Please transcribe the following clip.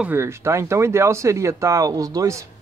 Verde, tá? Então o ideal seria, tá, os dois